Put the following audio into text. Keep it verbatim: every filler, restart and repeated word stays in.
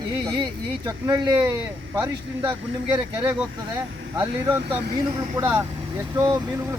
ಈ ಈ ಈ ಚೊಕ್ಕನಹಳ್ಳಿ ಫಾರೆಸ್ಟಿಂದ ಗುಂಡಮಗೆರೆ ಕೆರೆಗೆ ಹೋಗ್ತದೆ. ಅಲ್ಲಿರುವಂಥ ಮೀನುಗಳು ಕೂಡ ಎಷ್ಟೋ ಮೀನುಗಳು.